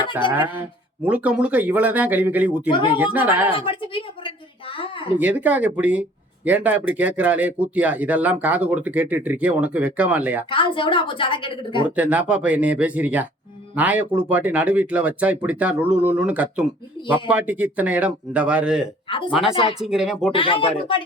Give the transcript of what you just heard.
பார்த்தா முழுக்க முழுக்க இவ்வளவுதான் கழுவி கழுவி ஊத்திருக்கேன். என்னடா நான் படிச்சு வீடியோ போடுறேன்னு சொல்லிட்டா? நீ எதுக்காக இப்படி, ஏன்டா இப்படி கேட்கிறாளே கூத்தியா, இதெல்லாம் காது கொடுத்து கேட்டுட்டு இருக்கியே, உனக்கு வெக்கமா இல்லையா? காது செவிடா போச்சு, அதான் கேட்டுக்கிட்டு இருக்காரு. ஒருத்தன் தான்ப்பா இப்ப என்னைய பேசியிருக்கேன். நாயை குளிப்பாட்டி நடு வீட்டுல வச்சா இப்படித்தான் லொல்லு லொல்லுன்னு கத்தும். இல்லையே. வப்பாட்டிக்கு இத்தனை இடம். இந்த பாரு அது சொல்லல. மனசாட்சிங்கிறவன் போட்டிருக்கான் பாரு. நாயை குளிப்பாட்டி.